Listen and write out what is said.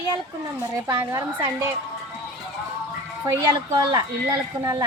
పొయ్యి అలుక్కున్నాం మరి రేపు ఆదివారం సండే. పొయ్యి అలుక్కోవాలా, ఇల్లు అలుక్కునాలా.